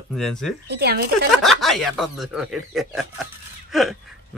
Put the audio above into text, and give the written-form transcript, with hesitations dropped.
ఝాన్సీ? ఇటు. ఎట్ట ఉంది?